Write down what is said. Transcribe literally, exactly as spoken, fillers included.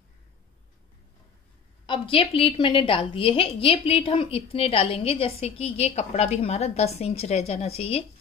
अब ये प्लीट मैंने डाल दिए हैं। ये प्लीट हम इतने डालेंगे जैसे कि ये कपड़ा भी हमारा दस इंच रह जाना चाहिए।